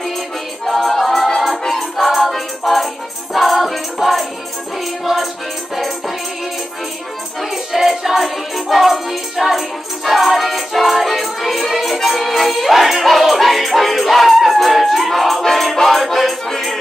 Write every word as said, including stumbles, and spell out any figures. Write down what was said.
Привітати, стали в парі, стали в парі, синочки, сестриці, вище чарі, повні чарі, чарі, чарівниці. Пироги, вилазьте з печі, наливайте.